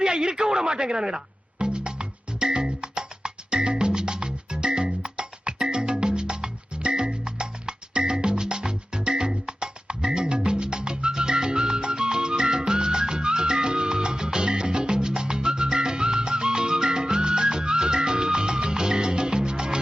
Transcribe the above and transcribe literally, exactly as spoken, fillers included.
இருக்க விட மாட்டேங்கிறானுங்கடா.